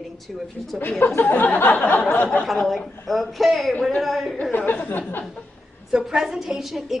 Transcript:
Too, if you're looking at just one person, they're kind of like, okay, what did I, you know. So presentation.